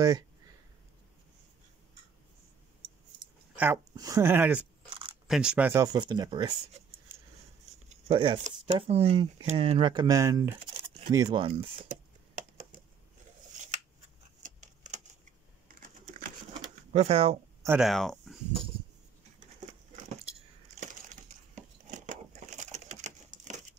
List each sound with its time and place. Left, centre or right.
3.5 s speech: centre
4.8 s biting: centre
5.3 s speech: centre
7.9 s speech: right
10.8 s a sound: centre
13.5 s scissors: right
14.4 s tick-tock: right
16.9 s speech: right
17.6 s speech: centre
20.8 s a sound: right
22.6 s typewriter: right